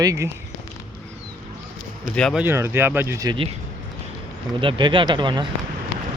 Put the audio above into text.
આવી ગઈ, અડધી આ બાજુ ને અડધી આ બાજુ છે હજી. બધા ભેગા કરવાના.